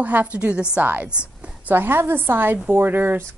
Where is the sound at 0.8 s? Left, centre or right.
Right.